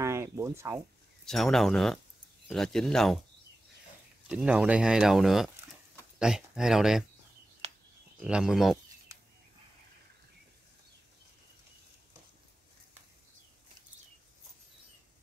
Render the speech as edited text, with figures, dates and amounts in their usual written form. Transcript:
2, 4, 6. 6 đầu nữa là 9 đầu. 9 đầu đây, hai đầu nữa. Đây, hai đầu đây em. Là 11.